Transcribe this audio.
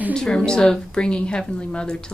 In terms of bringing Heavenly Mother to